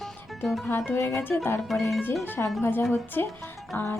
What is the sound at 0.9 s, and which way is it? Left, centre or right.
Speech, left.